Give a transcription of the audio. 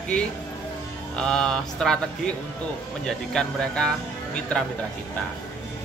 Strategi untuk menjadikan mereka mitra-mitra kita.